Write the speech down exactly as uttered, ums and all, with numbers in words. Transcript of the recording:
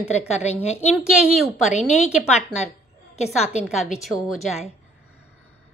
कर रही हैं, इनके ही ऊपर, इन्हीं के पार्टनर के साथ इनका बिछोह हो जाए।